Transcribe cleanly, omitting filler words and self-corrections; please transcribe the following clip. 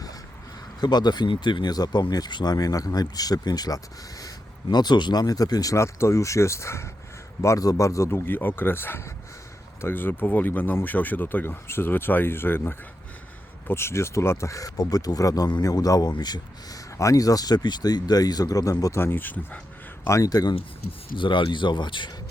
Chyba definitywnie zapomnieć, przynajmniej na najbliższe 5 lat. No cóż, dla mnie te 5 lat to już jest bardzo, bardzo długi okres. Także powoli będę musiał się do tego przyzwyczaić, że jednak po 30 latach pobytu w Radomiu nie udało mi się ani zaszczepić tej idei z ogrodem botanicznym, ani tego zrealizować.